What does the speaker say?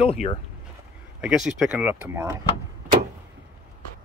Still here. I guess he's picking it up tomorrow.